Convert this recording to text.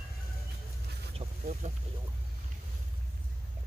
ឈប់ងើបទៅ។